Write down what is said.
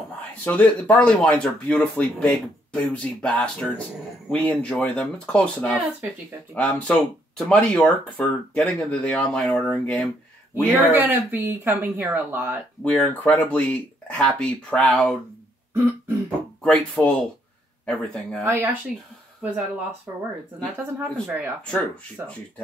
My. So the barley wines are beautifully big, boozy bastards. We enjoy them. It's close enough. Yeah, it's 50-50. So to Muddy York for getting into the online ordering game. You're going to be coming here a lot. We are incredibly happy, proud, grateful, everything. I actually was at a loss for words, and that doesn't happen very often. True. She